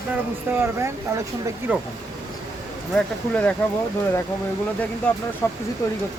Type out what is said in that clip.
আপনারা বুঝতে পারবেন কালেকশনটা কীরকম। আমরা একটা খুলে দেখাবো, ধরে দেখাবো। এগুলো দিয়ে কিন্তু আপনারা সব কিছু তৈরি করতে।